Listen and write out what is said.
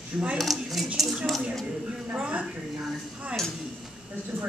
Heidi, you can change out your rug. That's not true, Your Honor. Heidi. Mr.